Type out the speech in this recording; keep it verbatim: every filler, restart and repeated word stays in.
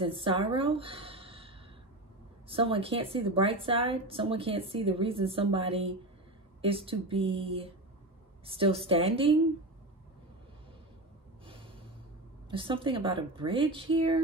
In sorrow. Someone can't see the bright side. Someone can't see the reason somebody is to be still standing. There's something about a bridge here.